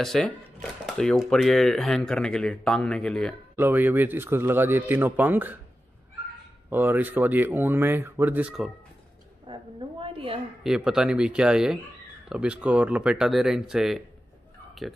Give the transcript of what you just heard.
ऐसे, तो ये ऊपर ये हैंग करने के लिए, टांगने के लिए। लो भाई अभी इसको लगा दिए तीनों पंख, और इसके बाद ये ऊन में, what is this called? I have no idea. ये पता नहीं भाई क्या है ये। तो अब इसको और लपेटा दे रहे हैं इनसे, क्या।